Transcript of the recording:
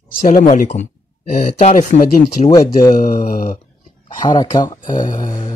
السلام عليكم. تعرف مدينة الواد حركة.